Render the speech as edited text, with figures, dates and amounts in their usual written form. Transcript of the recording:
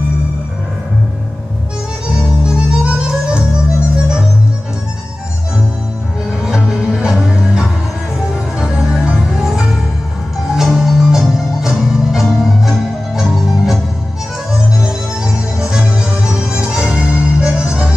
(no speech)